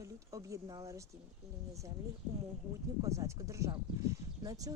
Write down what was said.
Століть об'єднала розділені землі у могутню козацьку державу. На цю